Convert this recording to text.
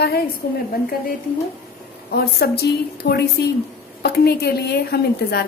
है, इसको मैं बंद कर देती हूँ और सब्जी थोड़ी सी पकने के लिए हम इंतजार।